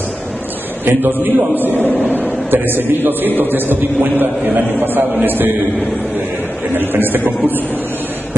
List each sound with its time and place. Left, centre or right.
0.8 s a man's voice: right
6.7 s speech: right